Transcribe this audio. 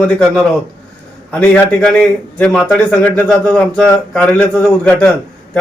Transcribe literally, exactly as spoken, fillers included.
मध्ये करणार आहोत. आणि या ठिकाणी जे माथाडी संघटनेचा जो आमचा कार्यालयाचं जे उद्घाटन.